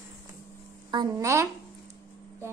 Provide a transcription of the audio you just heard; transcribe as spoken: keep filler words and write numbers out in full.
ഒന്ന്.